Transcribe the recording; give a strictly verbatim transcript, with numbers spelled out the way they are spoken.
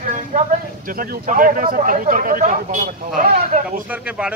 जैसा कि ऊपर देख रहे हैं सर, कबूतर का भी काफी बड़ा रखा हुआ है। हाँ, कबूतर के बाड़े।